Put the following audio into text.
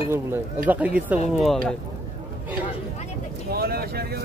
Zo'r bo'ladi. Uzoqqa ketsa bo'ladi.